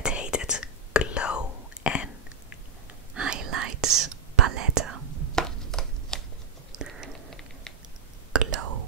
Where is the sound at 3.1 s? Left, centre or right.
Right.